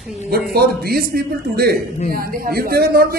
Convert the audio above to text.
But for these people today, Yeah, they have if they were not.